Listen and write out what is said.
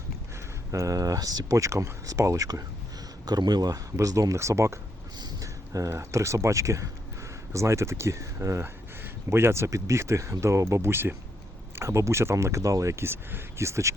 З ціпочком, з паличкою. Кормила бездомних собак. Три собачки, знаєте, такі бояться підбігти до бабусі. А бабуся там накидала якісь кісточки.